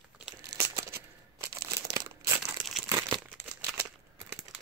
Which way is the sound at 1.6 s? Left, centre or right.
Centre.